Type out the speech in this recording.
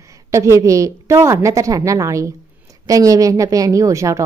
တဖြည်းဖြည်းတောကနက်တထက်နှက်လာတယ်။ကညင်ပင်နှစ်ပင်အနီးကိုရောက်တော့။